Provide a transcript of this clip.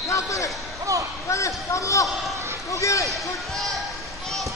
Now finish. Come on. Finish. Double up. Go get it.